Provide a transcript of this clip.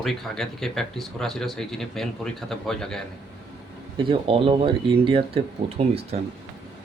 পরীক্ষা আগে থেকে প্র্যাকটিস করা ছিল, সেই জন্য মেন পরীক্ষাতে ভয় লাগে না। এই যে অল ওভার ইন্ডিয়াতে প্রথম স্থান।